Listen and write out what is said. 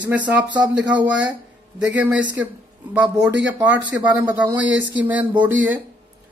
इसमें साफ साफ लिखा हुआ है। देखिए मैं इसके बॉडी के पार्ट्स के बारे में बताऊंगा। ये इसकी मेन बॉडी है।